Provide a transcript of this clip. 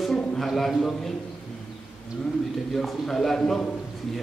Fulku, haa laaɗe ndoga heen. Li tajriyal fulku, haa laaɗe ndoga. Fiha.